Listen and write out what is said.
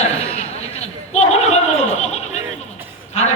কখনো হয় মৌলবাদী।